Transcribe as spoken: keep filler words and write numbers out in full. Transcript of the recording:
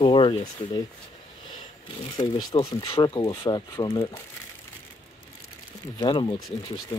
War yesterday. Looks like there's still some trickle effect from it. Venom looks interesting.